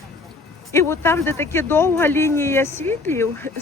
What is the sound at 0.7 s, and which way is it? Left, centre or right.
Speech, centre.